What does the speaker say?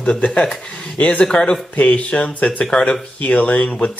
The deck is a card of patience. It's a card of healing with